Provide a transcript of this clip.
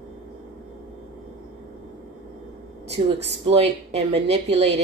To exploit and manipulate.